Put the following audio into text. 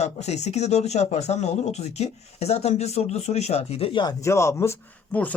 8'e 4'ü çarparsam ne olur? 32. Zaten bir soruda da soru işaretiydi. Yani cevabımız Bursa.